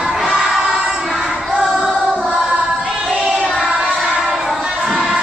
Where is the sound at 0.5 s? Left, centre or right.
Centre.